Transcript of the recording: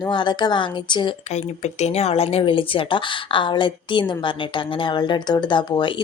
അതൊക്കെ വാങ്ങിച്ച് കഴിഞ്ഞപ്പോഴത്തേനും അവളെന്നെ വിളിച്ചു കേട്ടോ, അവളെത്തിയെന്നും പറഞ്ഞിട്ട്. അങ്ങനെ അവളുടെ അടുത്തോട്ട് ഇതാ പോയി.